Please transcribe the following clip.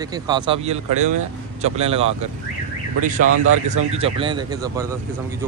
देखें खान साहब ये खड़े हुए हैं चप्पलें लगाकर, बड़ी शानदार किस्म की चप्पलें हैं, देखें ज़बरदस्त किस्म की जो।